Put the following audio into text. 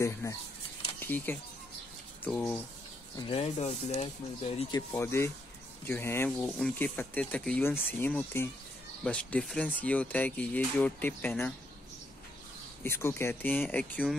देखना है, ठीक है। तो रेड और ब्लैक मलबेरी के पौधे जो हैं वो उनके पत्ते तकरीबन सेम होते हैं, बस डिफरेंस ये होता है कि ये जो टिप है ना, इसको कहते हैं।